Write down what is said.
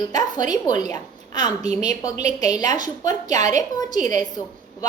દેવતા ફરી બોલ્યા, આમ ધીમે પગલે કૈલાશ ઉપર ક્યારે પહોંચી રહેશો?